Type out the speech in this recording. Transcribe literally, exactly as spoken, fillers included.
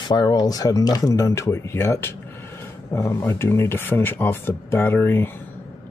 Firewall's had nothing done to it yet. Um, I do need to finish off the battery.